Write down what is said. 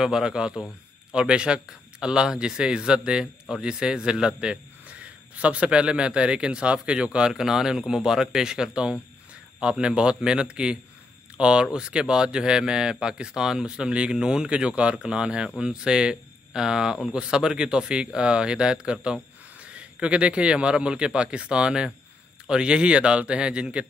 वबरकातुहू। और बेशक अल्लाह जिसे इज़्ज़त दे और जिसे ज़िल्लत दे। सबसे पहले मैं तहरीक इंसाफ के जो कारकुनान हैं उनको मुबारक पेश करता हूँ, आपने बहुत मेहनत की। और उसके बाद जो है मैं पाकिस्तान मुस्लिम लीग नून के जो कारकुनान हैं उनसे उनको सब्र की तौफ़ीक हिदायत करता हूँ, क्योंकि देखिए ये हमारा मुल्क पाकिस्तान है और यही अदालतें हैं जिनके।